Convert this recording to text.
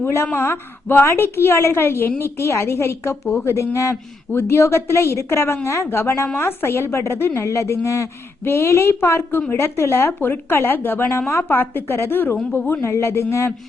மூலமா வாடிக்கையாளர்கள் எண்ணிக்கை அதிகரிக்க போகுதுங்க. உத்தியோகத்துல இருக்கிறவங்க கவனமா செயல்படுறது நல்லதுங்க. வேலை பார்க்கும் இடத்துல பொருட்களை கவனமா பார்த்துக்கிறது ரொம்பவும் நல்லதுங்க.